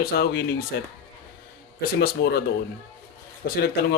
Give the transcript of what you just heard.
Sa winning set. Kasi mas mura doon. Kasi nagtanong.